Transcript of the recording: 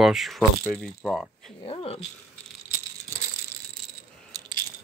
Blush from Baby Bach. Yeah.